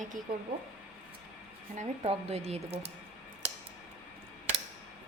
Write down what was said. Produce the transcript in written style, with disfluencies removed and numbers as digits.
কি করব, এখানে আমি টক দই দিয়ে দেবো।